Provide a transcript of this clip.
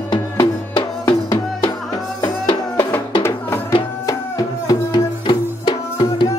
(no speech)